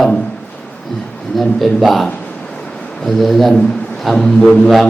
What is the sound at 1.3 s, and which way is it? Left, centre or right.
Speech, centre.